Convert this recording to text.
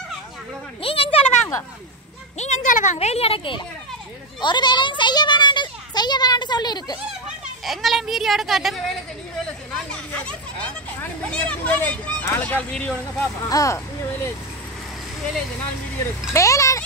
நீங்க எஞ்சால வாங்க, நீங்க எஞ்சால வாங்க. வேலி அடைக்கல ஒரு வேலையும் செய்ய வேணான்னு சொல்லி இருக்கு. எங்களையும் வீடியோ எடுக்கட்டும். ஆளுக்கால் வீடியோ எடுங்க பாப்போம். வேலை.